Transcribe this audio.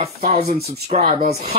1,000 subscribers.